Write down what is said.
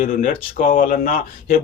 మీరు నేర్చుకోవాలన్నా.